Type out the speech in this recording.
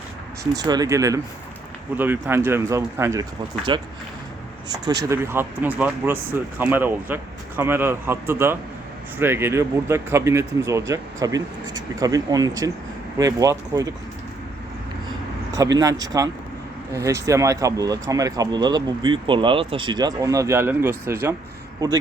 Şimdi şöyle gelelim. Burada bir penceremiz var. Bu pencere kapatılacak. Şu köşede bir hattımız var. Burası kamera olacak. Kamera hattı da şuraya geliyor. Burada kabinetimiz olacak. Kabin, küçük bir kabin. Onun için buraya bu hat koyduk. Kabinden çıkan HDMI kabloları, kamera kabloları da bu büyük borularla taşıyacağız. Onları diğerlerini göstereceğim. Burada.